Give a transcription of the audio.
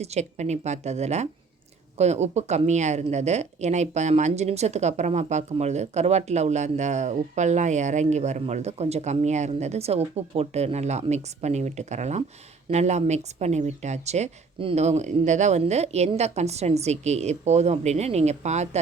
Check பண்ணி பார்த்ததில் கொஞ்சம் உப்பு கம்மியாக இருந்தது. ஏன்னா இப்போ நம்ம 5 நிமிஷத்துக்கு அப்புறமா பார்க்கும்பொழுது கருவாட்டில் உள்ள அந்த உப்பெல்லாம் இறங்கி வரும்பொழுது கொஞ்சம் கம்மியாக இருந்தது. ஸோ உப்பு போட்டு நல்லா மிக்ஸ் பண்ணி விட்டுக்கரலாம். நல்லா மிக்ஸ் பண்ணி விட்டாச்சு. இந்த இதை வந்து எந்த கன்சிஸ்டன்சிக்கு போதும் அப்படின்னு நீங்கள் பார்த்து.